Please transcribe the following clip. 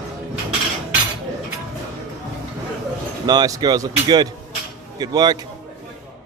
Nice, girls, looking good. Good work.